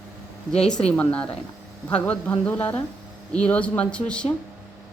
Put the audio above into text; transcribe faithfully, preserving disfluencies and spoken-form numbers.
జై శ్రీమన్నారాయణ. భగవద్బంధువులారా, ఈరోజు మంచి విషయం.